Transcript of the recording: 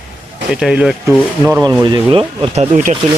এটা হইলো একটু নর্মাল মরিচ এগুলো, অর্থাৎ ওইটার তুলনায়।